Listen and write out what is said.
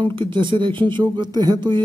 के जैसे reaction show करते हैं तो ये।